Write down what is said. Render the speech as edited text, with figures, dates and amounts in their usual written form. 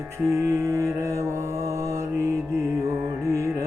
ಕ್ಷೀರವಾರಿಧಿಯೊಳಿರ.